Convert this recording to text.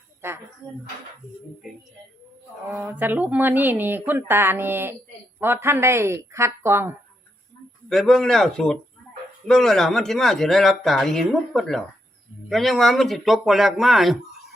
จ้ะ อ๋อ สรุปมื้อนี้นี่คุณตานี่บ่ทันได้คัดกรอง ไปเบิ่งแล้วสูตร เบิ่งแล้วล่ะ มันสิมาสิได้รับตานี่เห็นหมดเบิดแล้ว ก็ยังว่ามันสิตกบ่แลกมาอยู่